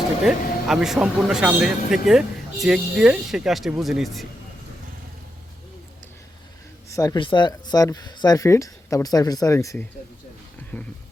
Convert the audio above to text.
আমি সম্পূর্ণ সামনে থেকে চেক দিয়ে সেই কাজটি বুঝে নিচ্ছি। 4 ফিট 4 ফিট, তারপর 4 ফিট 4 ইঞ্চি।